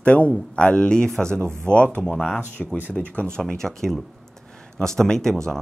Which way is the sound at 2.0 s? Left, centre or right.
Centre.